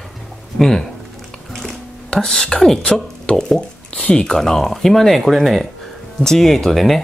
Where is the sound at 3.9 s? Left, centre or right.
Centre.